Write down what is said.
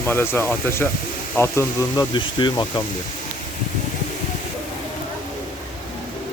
Aleyhisselam ateşe atıldığında düştüğü makam diyor.